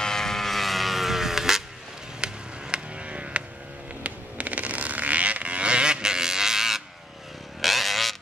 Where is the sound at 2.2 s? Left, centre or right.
Centre.